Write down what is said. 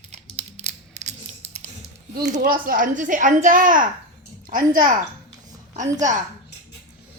눈 돌았어. 앉으세요. 앉아. 앉아. 앉아.